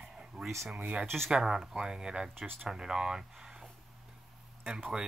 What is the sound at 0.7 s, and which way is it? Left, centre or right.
Speech, right.